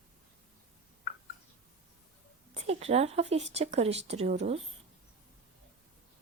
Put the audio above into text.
Tekrar hafifçe karıştırıyoruz.